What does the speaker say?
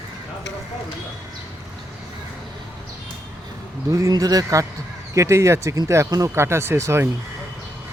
দুদিন ধরে কেটেই যাচ্ছে, কিন্তু এখনও কাটা শেষ হয়নি।